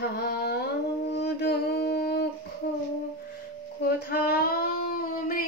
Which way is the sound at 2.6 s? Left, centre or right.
Left.